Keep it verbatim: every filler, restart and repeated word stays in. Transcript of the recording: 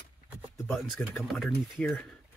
The button's gonna come underneath here.